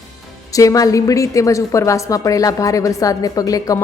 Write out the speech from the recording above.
જેમાં લીંબડી તેમજ ઉપરવાસમાં પડેલા ભારે વરસાદને પગલે.